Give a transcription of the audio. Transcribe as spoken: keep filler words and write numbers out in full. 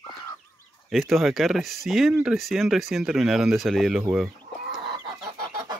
Estos acá recién, recién, recién terminaron de salir de los huevos.